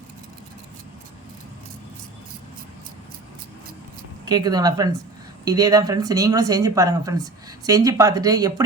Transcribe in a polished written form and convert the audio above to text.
கேட்குதுங்களா ஃப்ரெண்ட்ஸ்? இதே தான் ஃப்ரெண்ட்ஸ், நீங்களும் செஞ்சு பாருங்கள் ஃப்ரெண்ட்ஸ். செஞ்சு பார்த்துட்டு எப்படி